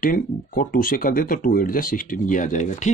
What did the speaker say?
को 2 से कर दे तो 2 8 जा 16 ये आ जाएगा, ठीक।